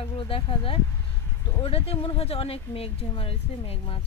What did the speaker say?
গুলো দেখা যায়। তো ওটাতে মনে হয় যে অনেক মেঘ জমা রয়েছে, মেঘ মাছ।